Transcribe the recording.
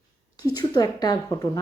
কিছু তো একটা ঘটনা।